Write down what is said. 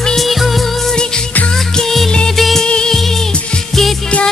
Uri thakile bi ketia.